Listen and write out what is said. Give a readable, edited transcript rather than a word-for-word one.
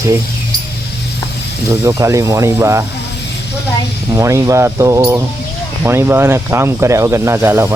છે. જોજો ખાલી મણીબા, મણીબા તો મણીબાને કામ કર્યા વગર ના ચાલે.